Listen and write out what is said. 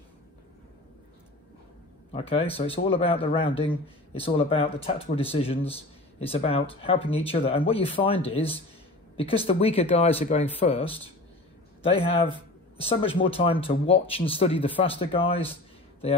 Okay, so it's all about the rounding. It's all about the tactical decisions. It's about helping each other. And what you find is, because the weaker guys are going first, they have so much more time to watch and study the faster guys. They